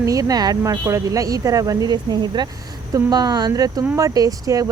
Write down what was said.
ನೀರನ್ನ ಆ್ಯಡ್ ಮಾಡ್ಕೊಳ್ಳೋದಿಲ್ಲ. ಈ ಥರ ಬಂದಿದೆ ಸ್ನೇಹಿತರೆ. ತುಂಬ ಅಂದರೆ ತುಂಬ ಟೇಸ್ಟಿಯಾಗಿ.